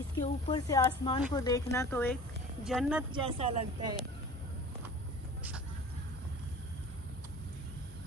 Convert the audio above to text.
इसके ऊपर से आसमान को देखना तो एक जन्नत जैसा लगता है।